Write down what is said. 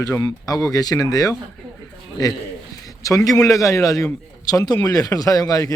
좀 하고 계시는데요. 예, 전기 물레가 아니라 지금 전통 물레를 사용하고.